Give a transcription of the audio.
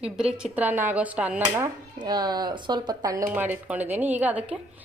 ಇಬ್ಬರಿಗೆ ಚಿತ್ರಾನ್ನ ಆಗೋಷ್ಟು ಅನ್ನನ ಸ್ವಲ್ಪ ತಣ್ಣಗೆ ಮಾಡಿಟ್ಕೊಂಡಿದ್ದೀನಿ. ಈಗ ಅದಕ್ಕೆ